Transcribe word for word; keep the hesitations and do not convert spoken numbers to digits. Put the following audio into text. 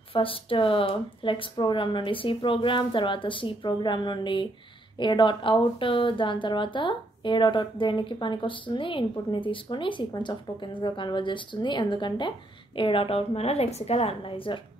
First Lex programme నుండి C programme, తర్వాత C program నుండి A dot out, దాని తర్వాత A dot out దేనికి పనికి వస్తుంది? ఇన్పుట్ని తీసుకొని సీక్వెన్స్ ఆఫ్ టోకెన్స్గా కన్వర్ట్ చేస్తుంది. ఎందుకంటే A dot out మన లెక్సికల్ అనలైజర్.